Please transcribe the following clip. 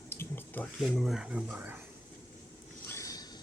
Ось так він виглядає.